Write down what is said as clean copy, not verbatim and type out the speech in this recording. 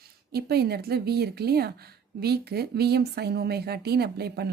இப்போ இந்த இடத்துல வி இருக்கு இல்லையா? விக்கு VM sine omega டின்னு அப்ளை பண்ணலாம்.